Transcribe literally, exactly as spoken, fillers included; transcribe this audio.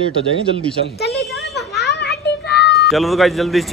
Late हो जाएंगे, जल्दी चल। चलो चलो भगाओ गाड़ी को। चलो तो गाइस जल्दी।